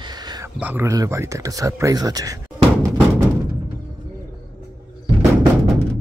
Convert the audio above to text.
বাগরুলের বাড়িতে একটা সারপ্রাইজ আছে।